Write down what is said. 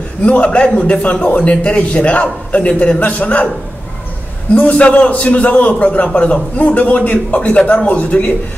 Nous, Ablaye, nous défendons un intérêt général, un intérêt national. Si nous avons un programme, par exemple, nous devons dire obligatoirement aux hôteliers.